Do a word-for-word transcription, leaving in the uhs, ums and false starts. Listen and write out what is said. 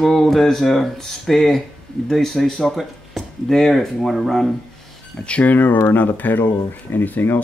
Well, there's a spare D C socket there if you want to run a tuner or another pedal or anything else.